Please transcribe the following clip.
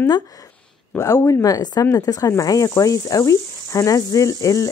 وأول ما السمنة تسخن معايا كويس قوي هنزل.